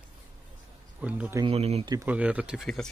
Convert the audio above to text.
Pues no tengo ningún tipo de rectificación.